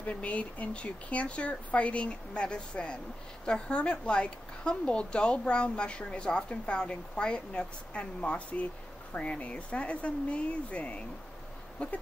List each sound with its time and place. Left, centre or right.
0.0 s a woman's voice: left